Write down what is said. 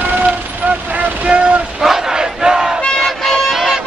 ما تعبناش.